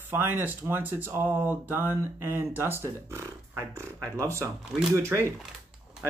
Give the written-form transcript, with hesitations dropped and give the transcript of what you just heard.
Finest once it's all done and dusted. I'd love some. We can do a trade.